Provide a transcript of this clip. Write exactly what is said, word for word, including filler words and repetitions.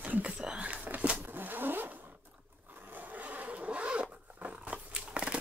I think the